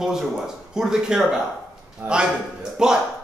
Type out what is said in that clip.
Closer was. Who do they care about? Ivan. Yep. But